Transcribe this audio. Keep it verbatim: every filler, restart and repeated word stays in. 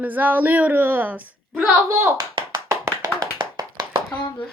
Alıyoruz. Bravo. Tamamdır.